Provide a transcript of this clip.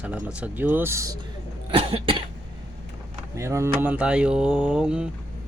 Salamat sa Diyos. Meron naman tayong